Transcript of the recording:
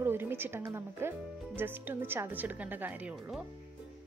ഒരുമിച്ചിട്ടങ്ങ് നമുക്ക് ജസ്റ്റ് ഒന്ന് ചതച്ചെടുക്കേണ്ട കാര്യമുള്ളൂ.